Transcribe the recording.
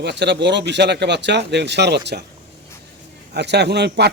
বাচ্চাটা বড় বিশাল একটা বাচ্চা, দেখেন ষাঁড় বাচ্চা। আচ্ছা, এখন আমি পাট।